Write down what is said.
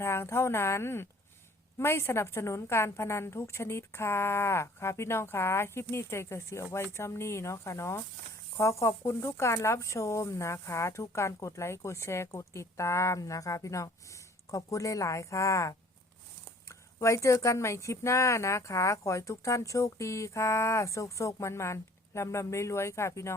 ทางเท่านั้น ไม่สนับสนุนการพนันทุกชนิดค่ะ ค่ะพี่น้องคะคลิปนี้ใจกระเสียไว้จ้ำนี่เนาะค่ะเนาะขอขอบคุณทุกการรับชมนะคะ ทุกการกดไลค์กดแชร์กดติดตามนะคะ พี่น้อง ขอบคุณหลายๆค่ะ ไว้เจอกันใหม่คลิปหน้านะคะ ขอให้ทุกท่านโชคดีค่ะโชคโชคมันมันลำลำรวยๆค่ะพี่น้อง。